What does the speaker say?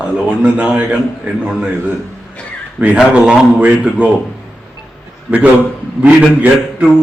அதில் ஒன்று நாயகன், இன்னொன்று இது. We have a long way to go because we didn't get to.